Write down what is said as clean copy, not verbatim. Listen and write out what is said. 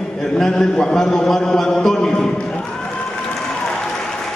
Hernández Guajardo Marco Antonio.